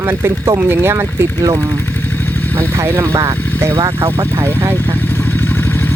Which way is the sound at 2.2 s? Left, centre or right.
Left.